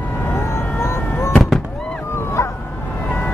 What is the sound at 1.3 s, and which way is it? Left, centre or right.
Fireworks, centre.